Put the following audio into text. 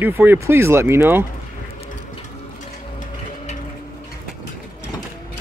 Do for you, please let me know.